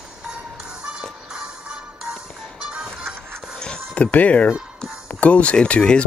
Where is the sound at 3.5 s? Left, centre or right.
Centre.